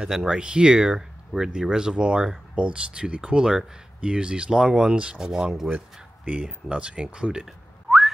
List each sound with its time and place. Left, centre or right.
0.1 s speech: centre
6.7 s speech: centre
7.4 s whistling: centre